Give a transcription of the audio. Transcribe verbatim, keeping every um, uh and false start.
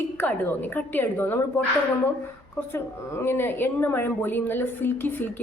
തിക്കായിട്ട് തോന്നി, കട്ടിയായിട്ട് തോന്നി. നമ്മൾ പുറത്തിറങ്ങുമ്പോൾ കുറച്ച് ഇങ്ങനെ എണ്ണമയം പോലെയും നല്ല സിൽക്കി സിൽക്കി.